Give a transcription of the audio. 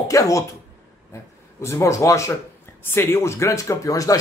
Qualquer outro, né? Os irmãos Rocha seriam os grandes campeões da